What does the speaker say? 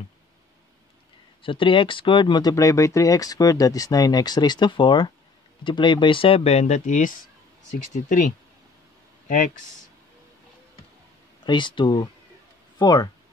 So 3x squared multiplied by 3x squared, that is 9x raised to 4. Multiplied by 7, that is 63 x raised to 4.